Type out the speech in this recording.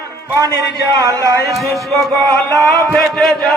পানির জ্বালায় শুষ্ক গলা ফেটে যায়।